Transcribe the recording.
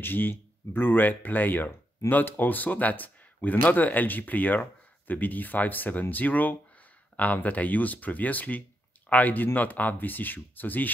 LG Blu-ray player. Note also that with another LG player, the BD570 that I used previously, I did not have this issue. So the